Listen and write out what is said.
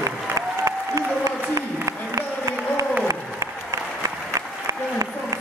Hugo Marti and Melanie O. From